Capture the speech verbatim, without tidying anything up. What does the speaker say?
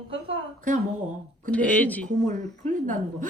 그러니까. 그냥 먹어. 근데 돼지. 고물 흘린다는 거.